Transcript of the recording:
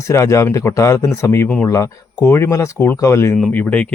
രാജാവിന്റെ കൊട്ടാരത്തിന് സമീപമുള്ള കോഴിമല സ്കൂൾ കവലിൽ നിന്നും ഇവിടേക്ക്